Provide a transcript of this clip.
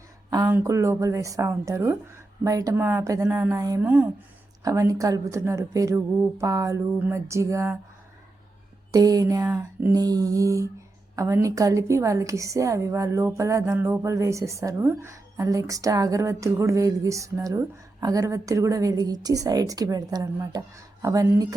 ఆ అంకుల్ లోపల వేస్తూ ఉంటారు. బయట మా పెదనాన్న ఏమో అవన్నీ కలుపుతున్నారు. పెరుగు, పాలు, మజ్జిగ, తేనె, నెయ్యి అవన్నీ కలిపి వాళ్ళకి ఇస్తే అవి వాళ్ళ లోపల దాని లోపల వేసేస్తారు. మళ్ళీ నెక్స్ట్ అగరబత్తులు కూడా వెలిగిస్తున్నారు. అగరబత్తులు కూడా వెలిగించి సైడ్స్కి పెడతారనమాట అవన్నీ.